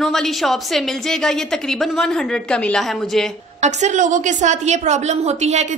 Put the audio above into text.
वाली शॉप से मिल जाएगा। ये तकरीबन 100 का मिला है मुझे। अक्सर लोगों के साथ ये प्रॉब्लम होती है कि